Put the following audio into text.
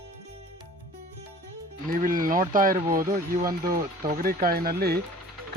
ನೀವಿಲ್ಲಿ ನೋಡ್ತಾ ಇರ್ಬೋದು, ಈ ಒಂದು ತೊಗರಿಕಾಯಿನಲ್ಲಿ.